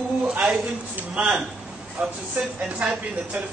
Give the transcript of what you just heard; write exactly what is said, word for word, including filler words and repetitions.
Who are even to man or to sit and type in the telephone.